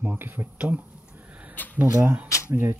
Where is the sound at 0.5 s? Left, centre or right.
Right.